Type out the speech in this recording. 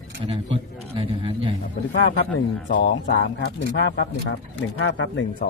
อนาคตนายทหารใหญ่ บันทึกภาพครับ1 2 3ครับหนึ่งภาพครับหนึ่งครับหนึ่งภาพครับ1 2